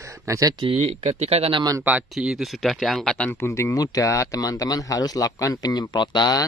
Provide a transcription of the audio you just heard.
Nah, jadi ketika tanaman padi itu sudah di angkatan bunting muda, teman-teman harus lakukan penyemprotan.